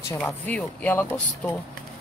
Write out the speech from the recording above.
Ela viu e ela gostou.